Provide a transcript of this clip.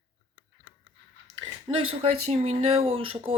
No i słuchajcie, minęło już około